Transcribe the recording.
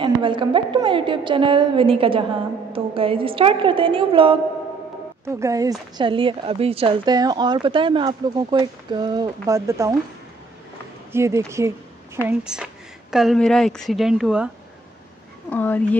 And welcome back to my YouTube channel Vinika Jahan. तो guys start करते हैं new blog. तो guys चलिए अभी चलते हैं। और पता है मैं आप लोगों को एक बात बताऊं, ये देखिए फ्रेंड्स, कल मेरा एक्सीडेंट हुआ और ये।